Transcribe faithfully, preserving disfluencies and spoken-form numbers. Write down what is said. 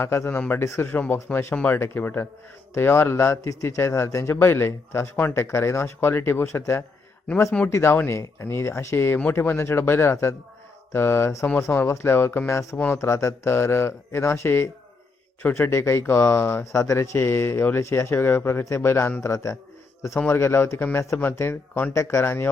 मालकाचा number description बॉक्समध्ये शंभर टक्के भेटेल. तर व्यवहाराला तीस तीस चाळीस हजार त्यांचे बैल आहे, तर असे कॉन्टॅक्ट करा. एकदम अशी क्वालिटी बघू शकता आणि मस्त मोठी दावण आहे आणि असे मोठे पण त्यांच्याकडे बैल राहतात. तर समोर समोर बसल्यावर कमी जास्त पण होत राहतात. तर एकदम असे छोटे छोटे काही क- साताऱ्याचे, येवल्याचे असे वेगवेगळ्या प्रकारचे बैल आणत राहतात. तर समोर गेल्यावरती कमी जास्त पण ते कॉन्टॅक्ट करा आणि.